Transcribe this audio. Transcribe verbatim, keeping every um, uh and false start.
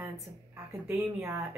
Of academia.